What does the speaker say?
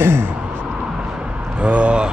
Oh.